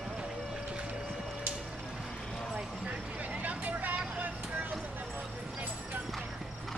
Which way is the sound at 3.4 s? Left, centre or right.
Right.